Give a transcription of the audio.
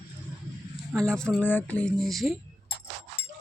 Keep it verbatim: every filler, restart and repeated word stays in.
అలా ఫుల్గా క్లీన్ చేసి.